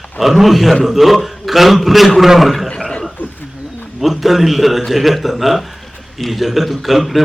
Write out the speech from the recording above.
ಅನೂಹ್ಯ ಅನ್ನೋದು ಕಲ್ಪನೆ ಕೂಡ ಮಾಡ್ಕೊಳಕ್ಕಾಗಲ್ಲ. ಬುದ್ಧನಿಲ್ಲದ ಜಗತ್ತನ್ನ ಈ ಜಗತ್ತು ಕಲ್ಪನೆ.